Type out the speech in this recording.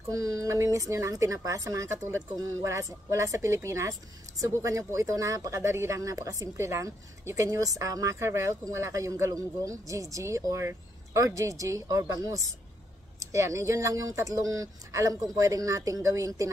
Kung namimiss nyo na ang tinapa sa mga katulad kong wala sa Pilipinas, subukan nyo po ito, napakadali lang, napakasimple lang. You can use mackerel kung wala kayong galunggong, GG or GG or bangus. Ayan, yun lang yung tatlong alam kong pwedeng nating gawing tinapa.